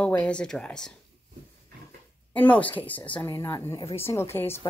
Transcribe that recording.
Away as it dries. In most cases. I mean, not in every single case, but.